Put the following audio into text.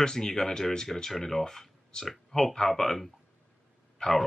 First thing you're going to do is you're going to turn it off. So hold power button, power